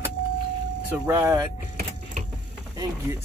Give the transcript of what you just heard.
To ride and get